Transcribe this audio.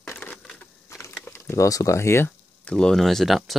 We've also got here the low noise adapter.